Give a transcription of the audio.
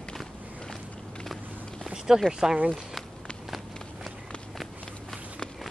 I still hear sirens.